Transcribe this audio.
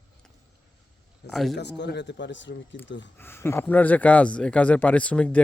যে কাজ করেন এতে পারিশ্রমিক কিন্তু। আপনার যে কাজ, এই কাজের পারিশ্রমিক দিয়ে।